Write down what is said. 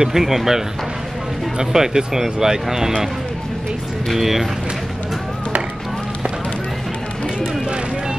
The pink one better. I feel like this one is like, I don't know. Yeah.